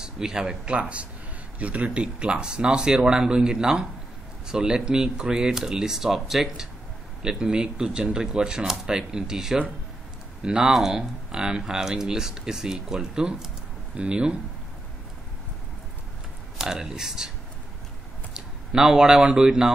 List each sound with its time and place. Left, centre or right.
0.0 s a man's voice: centre
0.7 s speech: right
16.5 s speech: centre
18.3 s speech: centre